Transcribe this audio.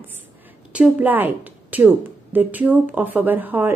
Tube light, tube, the tube of our hall.